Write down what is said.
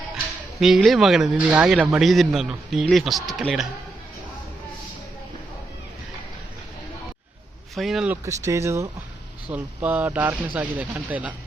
ನೀ ಇಳಿ ಮಗನ, ನಿನಗೆ ಆಗಿಲ್ಲ, ಮಡಗಿದ್ದೀನಿ ನಾನು. ನೀ ಇಳಿ ಫಸ್ಟ್ ಕೆಳಗಡೆ. Final look stage ಅದು. ಸ್ವಲ್ಪ ಡಾರ್ಕ್ನೆಸ್ ಆಗಿದೆ, ಕಾಣ್ತಾ ಇಲ್ಲ.